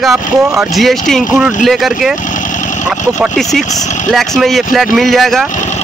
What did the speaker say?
आपको, और GST include लेकर के आपको 46 लैक्स में ये फ्लैट मिल जाएगा।